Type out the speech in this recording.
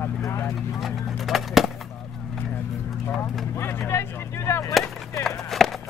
You guys can do that Wednesday.